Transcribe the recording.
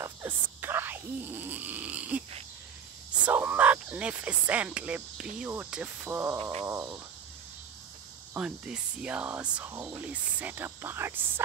Of the sky. So magnificently beautiful. On this year's holy set apart.